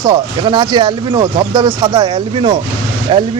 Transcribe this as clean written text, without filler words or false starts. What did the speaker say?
এখানে আছে অ্যালবিনো, ধবধবে সাদা অ্যালবিনো।